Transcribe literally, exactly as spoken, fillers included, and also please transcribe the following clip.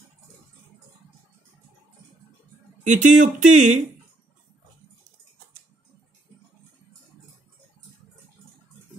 इति युक्ति।